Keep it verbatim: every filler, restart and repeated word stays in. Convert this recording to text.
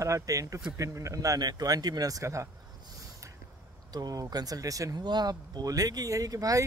Ten to fifteen minute, ना नहीं twenty minutes का था। तो कंसल्टेशन हुआ, बोले कि यही कि भाई।